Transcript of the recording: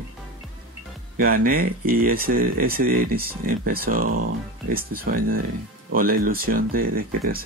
Gané y ese día empezó este sueño o la ilusión de querer ser.